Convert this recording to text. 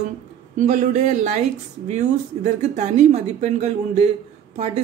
உங்களுடைய likes, views இதற்கு தனி மதிப்பெண்கள் உண்டு.